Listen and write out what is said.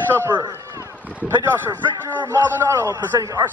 Jumper, Petty Officer Victor Maldonado presenting.